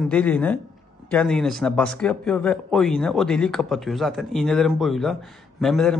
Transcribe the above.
Deliğini kendi iğnesine baskı yapıyor ve o iğne o deliği kapatıyor. Zaten iğnelerin boyuyla memelerin